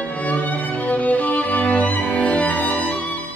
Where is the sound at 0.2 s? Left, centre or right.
Left.